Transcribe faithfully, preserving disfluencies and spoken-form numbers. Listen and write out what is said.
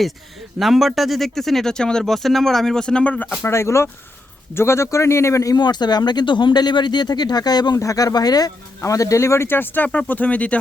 নাম্বারটা যে দেখতেছেন এটা হচ্ছে আমাদের বসের নাম্বার, আমির বসের নাম্বার। আপনারা এগুলো যোগাযোগ করে নিয়ে নেবেন ইমো হোয়াটসঅ্যাপে। আমরা কিন্তু হোম ডেলিভারি দিয়ে থাকি ঢাকা এবং ঢাকার বাইরে। আমাদের ডেলিভারি চার্জটা আপনার প্রথমে দিতে।